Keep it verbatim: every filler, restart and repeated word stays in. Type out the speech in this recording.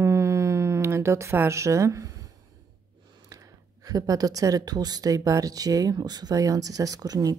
Do twarzy. Chyba do cery tłustej bardziej, usuwający zaskórniki.